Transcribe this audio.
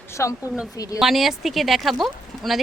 সম্পূর্ণ ভিডিও মানিয়াস থেকে দেখাবো। ওনাদের।